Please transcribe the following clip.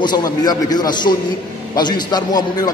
Osala na amiable ke eza na soni, bazwi star moko ya monene.